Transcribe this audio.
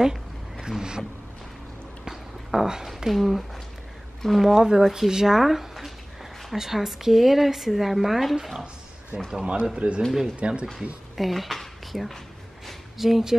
Né? Ó, tem um móvel aqui já. A churrasqueira, esses armários. Nossa, tem tomada 380 aqui. É, aqui, ó. Gente,